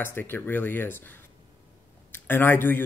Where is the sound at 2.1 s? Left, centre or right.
Left.